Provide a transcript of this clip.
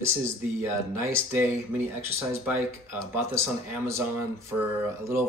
This is the Niceday mini exercise bike. Bought this on Amazon for a little